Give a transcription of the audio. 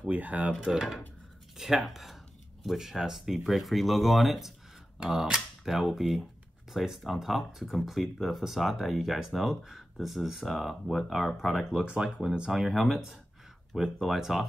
We have the cap, which has the BreakFree logo on it. That will be placed on top to complete the facade that you guys know. This is what our product looks like when it's on your helmet with the lights off.